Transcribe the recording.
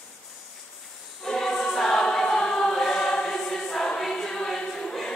This is how we do it, this is how we do it, do it.